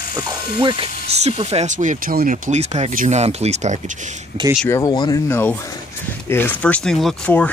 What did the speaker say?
A quick, super fast way of telling a police package or non-police package, in case you ever want to know, is first thing to look for.